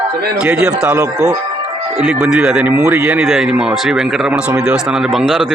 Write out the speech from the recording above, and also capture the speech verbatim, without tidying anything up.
K G F taluk ಇಲ್ಲಿಗೆ ಬಂದಿದ್ದೀವಿ. ಅದೇ ನಿಮ್ಮ ಊರಿಗೆ ಏನಿದೆ, ನಿಮ್ಮ ಶ್ರೀ ವೆಂಕಟರಮಣ ಸ್ವಾಮಿ ದೇವಸ್ಥಾನ ಅಂದರೆ ಬಂಗಾರ.